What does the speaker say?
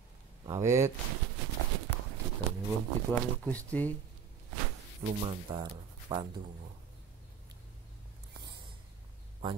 Awit kita nyuwun pitulungan Gusti lumantar pandonga.